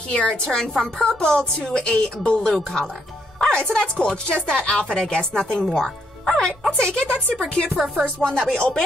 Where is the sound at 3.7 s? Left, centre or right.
Centre.